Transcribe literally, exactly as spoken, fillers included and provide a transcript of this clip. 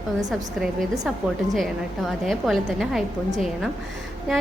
ഒന്ന് സബ്സ്ക്രൈബ് ചെയ്ത് സപ്പോർട്ടും ചെയ്യണം കേട്ടോ. അതേപോലെ തന്നെ ഹൈപ്പും ചെയ്യണം. ഞാൻ.